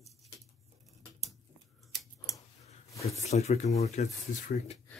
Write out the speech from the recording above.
Got this light freaking work, guys. This is freaked.